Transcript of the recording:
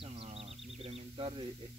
A incrementar.